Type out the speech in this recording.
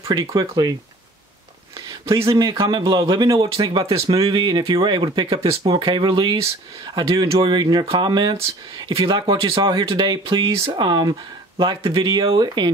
pretty quickly. Please leave me a comment below. Let me know what you think about this movie and if you were able to pick up this 4K release. I do enjoy reading your comments. If you like what you saw here today, please like the video and